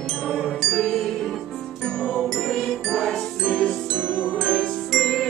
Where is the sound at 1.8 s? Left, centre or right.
Centre.